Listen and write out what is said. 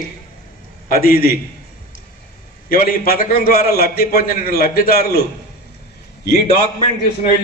అది ఇది. ఇవాళ ఈ పథకం ద్వారా లబ్ధి పొందిన లబ్ధిదారులు ఈ డాక్యుమెంట్ తీసుకుని వెళ్ళి.